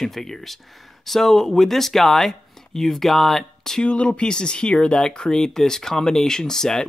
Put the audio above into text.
Figures. So with this guy, you've got two little pieces here that create this combination set.